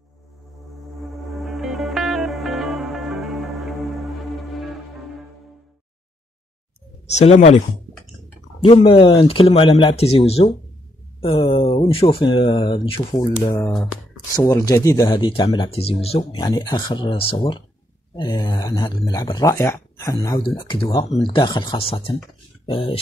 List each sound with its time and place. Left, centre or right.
1.0 s music: centre
7.1 s speech: left
8.6 s speech: left